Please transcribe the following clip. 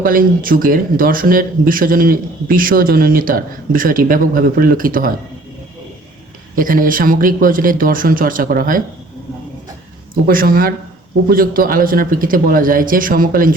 সমকালীন যুগের দর্শনের বিশ্বজনীনতার বিষয়টি ব্যাপকভাবে পরিলক্ষিত হয়। এখানে সামগ্রিক প্রয়োজনে দর্শন চর্চা করা হয়। উপসংহার: উপযুক্ত আলোচনার প্রেক্ষিতে বলা যায় যে সমকালীন।